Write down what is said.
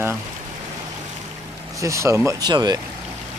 Now. There's just so much of it.